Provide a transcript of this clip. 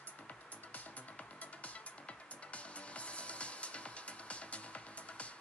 (no speech)